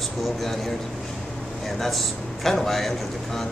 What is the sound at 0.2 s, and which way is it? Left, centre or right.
Speech, centre.